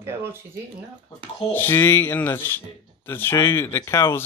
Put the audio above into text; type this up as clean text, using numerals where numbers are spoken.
Get what she's eating that. Of course. She's eating the chew, the cow's.